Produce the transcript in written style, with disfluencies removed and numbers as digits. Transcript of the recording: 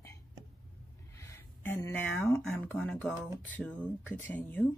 And now I'm going to go to continue.